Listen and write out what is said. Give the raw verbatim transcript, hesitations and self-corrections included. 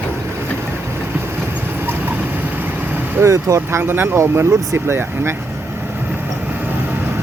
เออโทษทางตรงนั้นออกเหมือนรุ่นสิบเลยอ่ะ เห็นไหม